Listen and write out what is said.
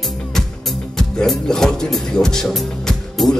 כן, יכולתי לחיות שם.